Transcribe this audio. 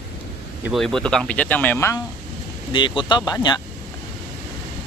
Ibu-ibu tukang pijat yang memang di Kuta banyak.